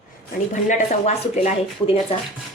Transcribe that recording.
आणि भन्नाट असा वास सुटलेला आहे पुदिन्याचा.